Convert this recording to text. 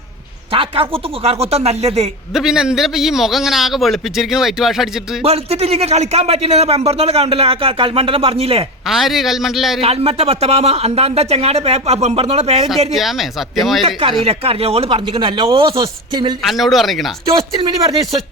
ചാക്കാർക്കുത്തും കുക്കാർക്കുത്തും നല്ലത്. ഇത് പിന്നെ എന്തിനാ ഈ മുഖം ഇങ്ങനെ ആകെ വെളുപ്പിച്ചിരിക്കുന്ന വൈറ്റ് വാഷ് അടിച്ചിട്ട്? വെളുത്തിട്ടില്ലെങ്കിൽ കളിക്കാൻ പറ്റില്ല. പെമ്പർന്നോളെ കണ്ടല്ലോ, ആ കൽമണ്ഡലം പറഞ്ഞില്ലേ? ആര് കൽമണ്ടലാര്? കൽമറ്റ പത്തമാമ അന്താ ചെങ്ങാട് പെമ്പർന്നോളെ പേരെന്തായിരുന്നു? സത്യാമേ, സത്യമായ. എന്തൊക്കെ അറിയില്ല, ഒക്കെ അറിയില്ല. ഓള് പറഞ്ഞിരിക്കണ അല്ലോ. അന്നോട് പറഞ്ഞിരിക്കണ? സോഷ്യൽ മീഡിയ പറഞ്ഞ.